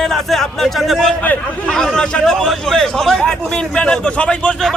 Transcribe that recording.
আছে, আপনার সাথে বসবে, আপনার সাথে বসবে, অ্যাডমিন প্যানেল সবাই বসবে।